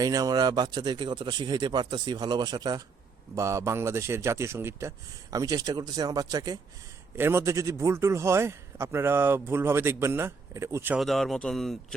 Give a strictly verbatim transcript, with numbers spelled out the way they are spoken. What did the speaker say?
জানি না আমরা বাচ্চাদেরকে কতটা শিখাইতে পারতাছি ভালোবাসাটা বা বাংলাদেশের জাতীয় সঙ্গীতটা। আমি চেষ্টা করতেছি আমার বাচ্চাকে। এর মধ্যে যদি ভুল টুল হয়, আপনারা ভুলভাবে দেখবেন না, এটা উৎসাহ দেওয়ার মতন।